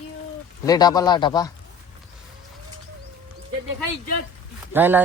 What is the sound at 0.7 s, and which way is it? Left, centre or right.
Speech, centre.